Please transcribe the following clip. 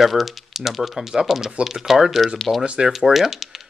Whatever number comes up, I'm going to flip the card. There's a bonus there for you.